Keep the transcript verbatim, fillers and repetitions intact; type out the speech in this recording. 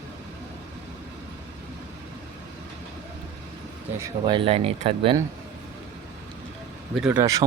তাই সবাই লাইনেই থাকবেন। ভিডিওটা।